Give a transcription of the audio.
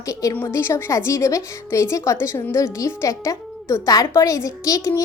এর মধ্যেই সব সাজিয়ে দেবে। তো এই যে কত সুন্দর গিফট একটা। তো তারপরে এই যে কেক নিয়ে।